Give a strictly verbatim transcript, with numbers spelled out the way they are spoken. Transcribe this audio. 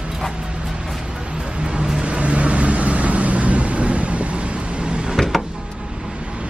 (no speech)